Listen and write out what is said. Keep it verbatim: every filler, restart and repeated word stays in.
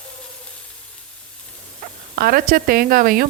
அரைச்ச தேங்காவையும்.